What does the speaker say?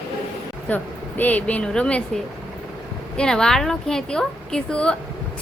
જો બે બેનું રમે છે. એના વાળ નો ખેંચી હો કીધું.